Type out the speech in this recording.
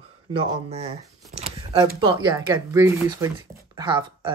Not on there. But yeah, again, really useful thing to have.